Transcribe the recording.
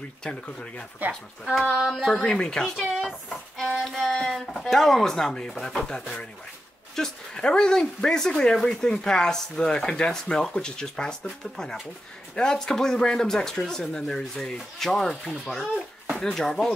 We tend to cook it again for Christmas, but for green bean casserole. Peaches, and then that one was not me, but I put that there anyway. Just everything, basically everything past the condensed milk, which is just past the pineapple. That's completely random extras, and then there is a jar of peanut butter and a jar of olive.